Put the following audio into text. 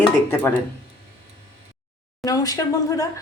দেখতে পারেন। নমস্কার বন্ধুরা।